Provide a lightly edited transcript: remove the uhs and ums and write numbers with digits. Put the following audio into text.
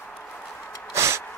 (no speech)